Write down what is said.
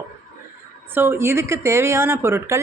So இதுக்கு தேவையான பொருட்கள்.